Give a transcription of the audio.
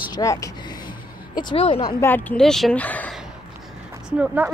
Track. It's really not in bad condition. It's not.